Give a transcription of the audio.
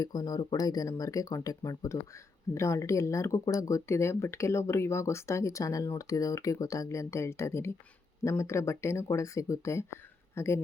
ಬೇಕು ಅನ್ನೋರು ಕೂಡ ಇದೇ ನಂಬರ್ಗೆ ಕಾಂಟ್ಯಾಕ್ಟ್ ಮಾಡ್ಬೋದು. ಅಂದರೆ ಆಲ್ರೆಡಿ ಎಲ್ಲರಿಗೂ ಕೂಡ ಗೊತ್ತಿದೆ, ಬಟ್ ಕೆಲವೊಬ್ಬರು ಇವಾಗ ಹೊಸ್ದಾಗಿ ಚಾನಲ್ ನೋಡ್ತಿದ್ದವ್ರಿಗೆ ಗೊತ್ತಾಗಲಿ ಅಂತ ಹೇಳ್ತಾ ಇದ್ದೀನಿ. ನಮ್ಮ ಹತ್ರ ಬಟ್ಟೆನೂ ಕೂಡ ಸಿಗುತ್ತೆ. ಹಾಗೆ.